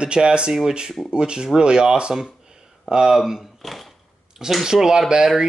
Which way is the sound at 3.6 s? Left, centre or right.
Centre.